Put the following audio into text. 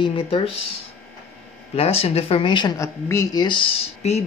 Meters plus yung deformation at B is PB.